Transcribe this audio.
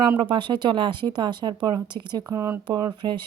আমরা বাসায় চলে আসি। তো আসার পর হচ্ছে কিছুক্ষণ পর ফ্রেশ।